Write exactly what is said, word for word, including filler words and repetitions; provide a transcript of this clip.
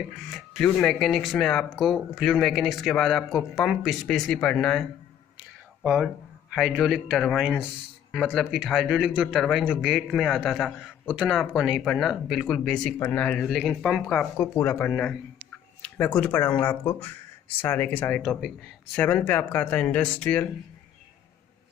Fluid mechanics में आपको fluid mechanics के बाद आपको पंप स्पेशली पढ़ना है और हाइड्रोलिक टरबाइंस, मतलब कि हाइड्रोलिक जो टरबाइन जो गेट में आता था उतना आपको नहीं पढ़ना, बिल्कुल बेसिक पढ़ना है, लेकिन पंप का आपको पूरा पढ़ना है। मैं खुद पढ़ाऊँगा आपको सारे के सारे टॉपिक। सेवन पे आपका आता है इंडस्ट्रियल।